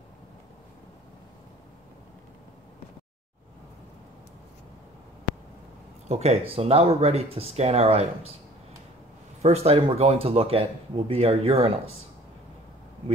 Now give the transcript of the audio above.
Okay, so now we're ready to scan our items. First item we're going to look at will be our urinals. We